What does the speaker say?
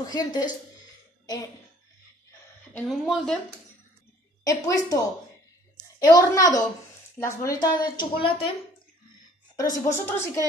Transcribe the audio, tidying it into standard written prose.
Crujientes en un molde. He hornado las bolitas de chocolate, pero si vosotros si queréis.